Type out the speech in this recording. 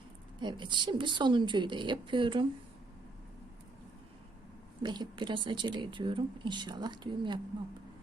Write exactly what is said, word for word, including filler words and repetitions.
Evet, şimdi sonuncuyu da yapıyorum. Ve hep biraz acele ediyorum. İnşallah düğüm yapmam.